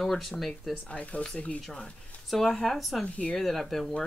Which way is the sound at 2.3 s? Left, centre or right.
Centre.